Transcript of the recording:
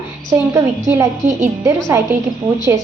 So ఇంకా Vicky lucky ఇద్దరు సైకిల్కి పూజ.